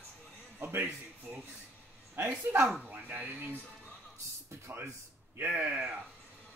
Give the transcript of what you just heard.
Amazing, folks. I actually got to run that inning just because. Yeah.